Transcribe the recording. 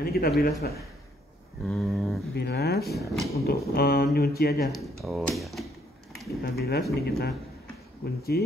Ini kita bilas, Pak. Bilas untuk nyuci aja. Oh ya. Kita bilas, ini kita kunci.